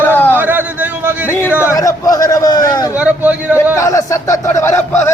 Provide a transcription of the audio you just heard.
மாறாத தெய்வமாக மீண்டும் இருக்கிறார். வரப்போகிறவர். மீண்டும் வரப்போகிறவர். எக்கால சத்தத்தோடு வரப்போகிறவர்.